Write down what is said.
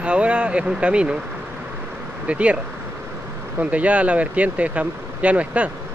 Ahora es un camino de tierra, donde ya la vertiente ya no está.